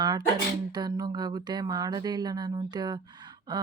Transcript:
ಮಾಡ್ತಾರೆ ಅಂತ ಅನ್ನೋಂಗಾಗುತ್ತೆ. ಮಾಡೋದೇ ಇಲ್ಲ ನಾನು ಅಂತ.